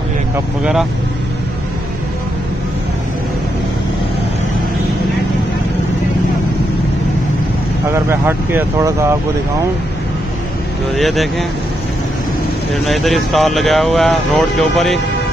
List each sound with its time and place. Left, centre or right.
7.9 s speech: centre
11.0 s speech: centre
12.7 s speech: centre